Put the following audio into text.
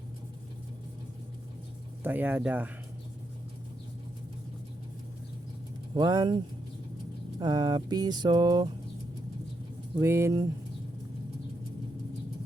Tayada. 1 piso win.